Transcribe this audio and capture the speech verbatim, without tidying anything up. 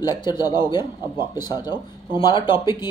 Lecture ज़्यादा हो गया, अब वापस आ जाओ। तो हमारा टॉपिक।